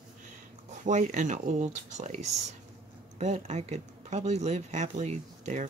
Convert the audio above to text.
Quite an old place, but I could probably live happily there.